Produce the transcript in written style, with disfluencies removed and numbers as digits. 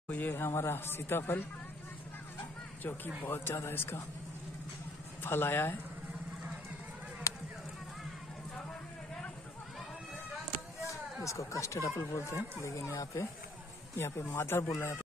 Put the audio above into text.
तो ये है हमारा सीताफल, जो कि बहुत ज़्यादा इसका फल आया है। इसको कस्टर्ड एप्पल बोलते हैं, लेकिन यहाँ पे मादर बोला जाता है।